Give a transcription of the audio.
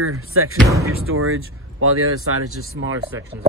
Sections of your storage, while the other side is just smaller sections.